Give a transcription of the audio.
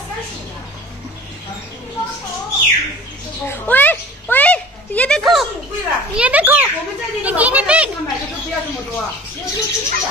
ओए ओए, ये देखो, ये देखो, ये गिनी पिग।买的都不要这么多。